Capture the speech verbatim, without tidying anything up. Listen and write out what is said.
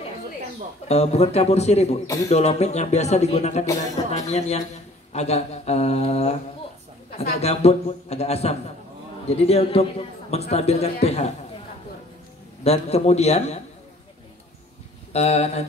Uh, bukan kapur sirih Bu, ini dolomit yang biasa digunakan di lahan pertanian yang agak uh, agak gambut, agak asam. Jadi dia untuk menstabilkan P H. Dan kemudian uh, nanti